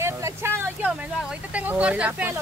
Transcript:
El planchado yo me lo hago. Ahorita tengo corto el pelo.